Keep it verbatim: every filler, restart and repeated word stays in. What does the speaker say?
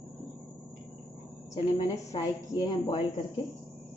चने मैंने फ्राई किए हैं बॉईल करके।